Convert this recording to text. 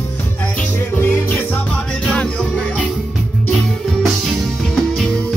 And JP, Mr. Babylon, your prayer.